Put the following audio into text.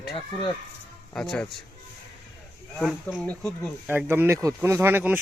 Accurate. আচ্ছা আচ্ছা, একদম নিখুঁত গরু। একদম নিখুঁত, কোনো ধরনের কোনো।